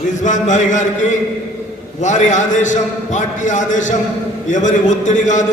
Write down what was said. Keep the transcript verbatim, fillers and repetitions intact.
రిజ్వాన్ భాయ్ గారికి వారి ఆదేశం, పార్టీ ఆదేశం, ఎవరి ఒత్తిడి కాదు.